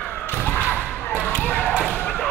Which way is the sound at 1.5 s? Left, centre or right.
Left.